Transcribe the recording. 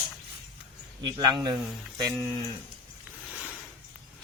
อีกรังหนึ่งเป็น